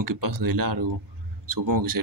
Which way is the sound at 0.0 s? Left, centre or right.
Right.